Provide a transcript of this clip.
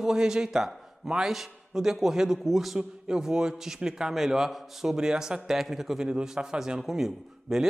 Vou rejeitar, mas no decorrer do curso eu vou te explicar melhor sobre essa técnica que o vendedor está fazendo comigo, beleza?